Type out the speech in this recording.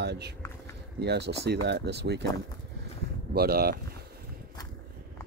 You guys will see that this weekend. But